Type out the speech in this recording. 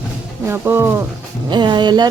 അപ്പോൾ എല്ലാവരും.